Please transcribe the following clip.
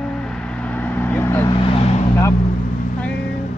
ครับ ไป